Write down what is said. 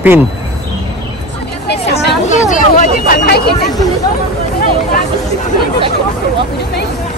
Pin.